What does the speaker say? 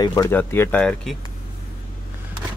बढ़ जाती है टायर की।